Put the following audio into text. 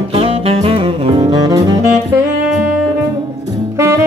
(no speech)